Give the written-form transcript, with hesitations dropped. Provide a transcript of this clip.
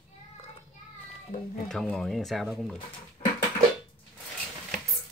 Bưng ha. Không ngồi cái sao đó cũng được.